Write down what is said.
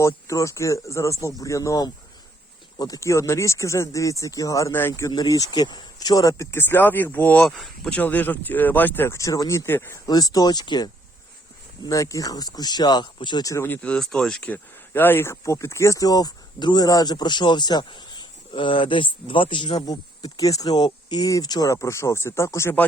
Трошки заросло бур'яном. Отакі однорічки вже, дивіться, які гарненькі однорічки. Вчора підкисляв їх, бо почали жовті, бачите, червоніти листочки на якихось кущах. Почали червоніти листочки. Я їх попідкислював, другий раз вже пройшовся. Десь 2 тижні був підкислював і вчора пройшовся. Також я бачу.